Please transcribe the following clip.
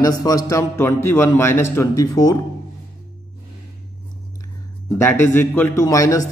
Minus first term 21 minus 24, that is equal to minus.